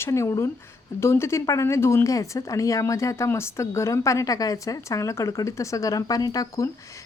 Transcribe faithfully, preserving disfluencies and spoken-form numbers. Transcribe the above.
निवडून दोन ते तीन पाण्याने धुवून घ्यायचं आणि यामध्ये आता मस्त गरम पाणी टाकायचं आहे. चांगलं कडकडीत असं गरम पाणी टाकून.